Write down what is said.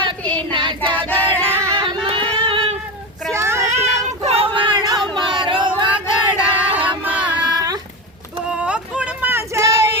દેવકીના ઝઘડામાં, શ્યામ ખોવાણો મારો વગડામાં. ગોકુળમાં જઈ.